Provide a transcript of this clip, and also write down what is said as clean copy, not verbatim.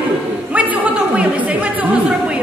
Ми цього добилися і ми цього зробили.